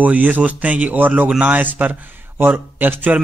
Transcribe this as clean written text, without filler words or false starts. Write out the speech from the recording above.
वो ये सोचते हैं कि और लोग ना आए इस पर, और एक्चुअल।